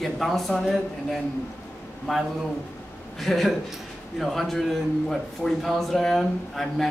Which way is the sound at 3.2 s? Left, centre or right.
Centre.